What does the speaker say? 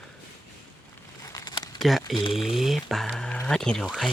จะเอ๋ปาดเห็ดเขาไข่